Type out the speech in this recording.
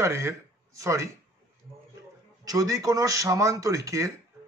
যদি কোনো সামান্তরিকের।